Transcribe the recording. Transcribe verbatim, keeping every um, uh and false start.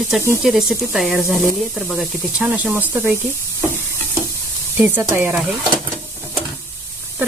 चटणीची recipe तयार झालेली आहे. तर बघा, किती छान असे मस्तपैकी ठेचा तयार आहे. तर.